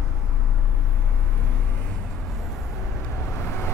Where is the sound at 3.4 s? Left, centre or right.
Left.